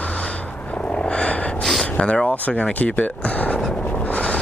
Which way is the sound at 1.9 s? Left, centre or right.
Left.